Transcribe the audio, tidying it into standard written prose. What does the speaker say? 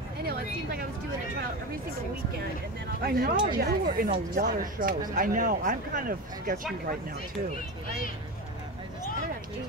I know, it seems like I was doing a trial every single weekend, and then all of a sudden I know, you were in a lot of shows. I know, I'm kind of sketchy right now, too. I don't have any.